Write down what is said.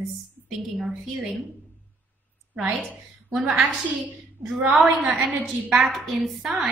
Thinking or feeling, right? When we're actually drawing our energy back inside.